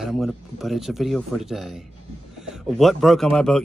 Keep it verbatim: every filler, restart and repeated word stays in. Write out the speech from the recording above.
And I'm gonna, but it's a video for today. What broke on my boat?